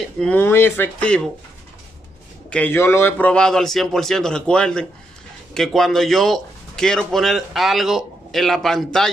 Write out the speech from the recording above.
Muy efectivo, que yo lo he probado al 100%. Recuerden que cuando yo quiero poner algo en la pantalla.